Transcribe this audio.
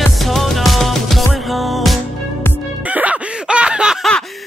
Just hold on, we're going home.